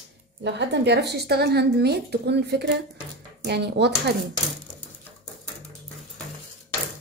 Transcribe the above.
لو حد ما بيعرفش يشتغل handmade تكون الفكرة يعني واضحة ليه.